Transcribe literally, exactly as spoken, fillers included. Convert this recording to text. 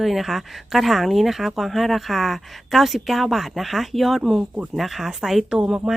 ยนะคะ กระถางนี้นะคะกวางให้ราคา เก้าสิบเก้า บาทนะคะ ยอดมงกุฎนะคะ ไซส์โตมากๆ